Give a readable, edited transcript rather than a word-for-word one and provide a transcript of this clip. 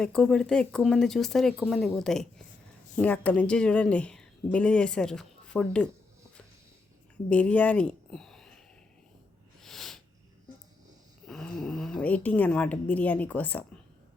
ఎక్కువ పెడితే ఎక్కువ మంది చూస్తారు, ఎక్కువ మంది పోతాయి. ఇంకా అక్కడ నుంచి చూడండి బిల్లు చేశారు. ఫుడ్ బిర్యానీ వెయిటింగ్ అనమాట బిర్యానీ కోసం.